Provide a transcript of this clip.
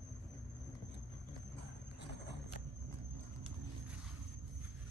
(no speech)